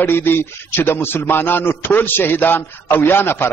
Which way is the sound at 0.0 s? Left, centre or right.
Left.